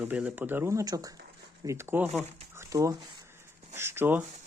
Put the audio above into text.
Робили подаруночок. Від кого, хто, що.